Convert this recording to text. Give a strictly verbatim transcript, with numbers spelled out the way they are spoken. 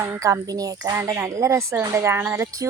കമ്പനിയൊക്കെ. നല്ല നല്ല രസമുണ്ട് കാണാൻ, നല്ല ക്യൂ.